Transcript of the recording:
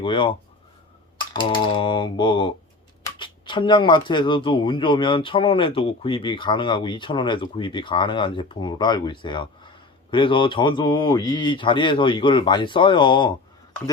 고요. 뭐 천양마트에서도 운 좋으면 1,000원에도 구입이 가능하고 2,000원에도 구입이 가능한 제품으로 알고 있어요. 그래서 저도 이 자리에서 이걸 많이 써요. 근데